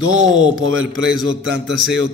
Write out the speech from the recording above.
Dopo aver preso 86.